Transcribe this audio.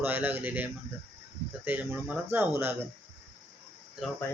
सोडायला लागलेली आहे म्हणलं, तर त्याच्यामुळं मला जावं लागेल. तर हो का.